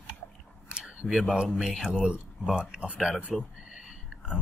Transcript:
We are about to make hello bot of Dialogflow.